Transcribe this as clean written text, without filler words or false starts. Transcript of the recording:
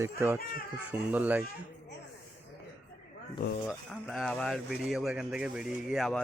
দেখতে পাচ্ছ খুব সুন্দর লাগছে। তো আমরা আবার বেরিয়ে যাবো এখান থেকে, বেরিয়ে গিয়ে আবার।